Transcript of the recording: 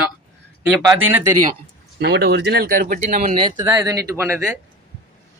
நீங்கள் பார்த்தீங்கன்னா தெரியும், நம்மகிட்ட ஒரிஜினல் கருப்பட்டி நம்ம நேற்று தான் இது பண்ணிட்டு போனது.